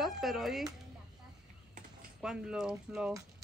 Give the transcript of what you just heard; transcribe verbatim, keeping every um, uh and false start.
Pero hoy cuando lo, lo.